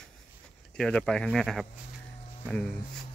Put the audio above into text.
ที่เราจะไปข้างหน้าครับ มัน